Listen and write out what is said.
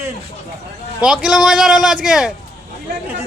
ক কিলো ময়দার হলো আজকে?